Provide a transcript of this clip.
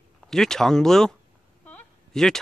Is your tongue blue? Huh? Is your